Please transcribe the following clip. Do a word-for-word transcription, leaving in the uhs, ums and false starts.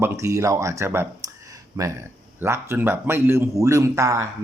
บางทีเราอาจจะแบบ แหมรักจนแบบไม่ลืมหูลืมตา